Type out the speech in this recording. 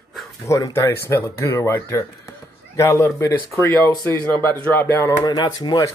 Boy, them things smelling good right there. Got a little bit of this Creole season I'm about to drop down on it. Not too much.